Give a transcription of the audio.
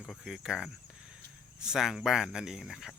ก็คือการ สร้างบ้านนั่นเองนะครับ